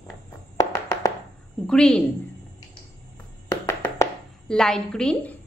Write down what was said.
Green, light green.